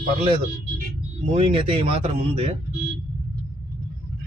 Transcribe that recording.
పర్లేదు, మూవింగ్ అయితే ఈ మాత్రం ఉంది.